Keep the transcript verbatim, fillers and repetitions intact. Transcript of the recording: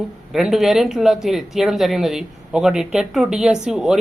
రెండు వేరియంట్లలో తీ- తీయడం జరిగినది. ఒకటి TET to DSC.